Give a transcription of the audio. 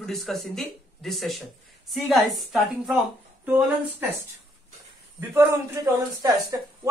To discuss in this session. See guys, starting from Tollens test. Before going to the Tollens test,